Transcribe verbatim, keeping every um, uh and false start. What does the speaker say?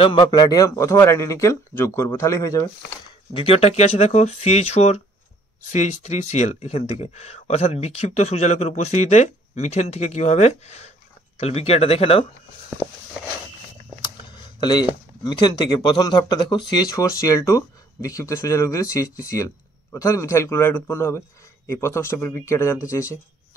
বা প্লাডিয়াম অথবা রানি নিকেল যোগ করবো, তাহলেই হয়ে যাবে। দ্বিতীয়টা কি আছে দেখো, C H four C H three Cl, এখান থেকে অর্থাৎ বিক্ষিপ্ত সূর্যালোকের উপস্থিতিতে মিথেন থেকে কিভাবে, তাহলে বিক্রিয়াটা দেখে নাও। তাহলে মিথেন থেকে প্রথম ধাপটা দেখো, C H four Cl two বিক্ষিপ্ত সূর্যালোক দিলে CH three CL অর্থাৎ মিথাইল ক্লোরাইড উৎপন্ন হবে। এই প্রথম স্টেপের বিক্রিয়াটা জানতে চেয়েছে।